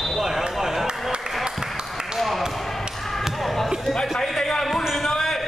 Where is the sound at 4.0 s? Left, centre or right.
Centre.